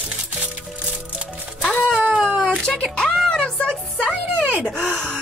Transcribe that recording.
Ah, check it out! I'm so excited!